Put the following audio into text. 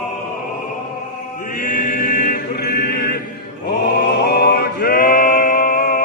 И при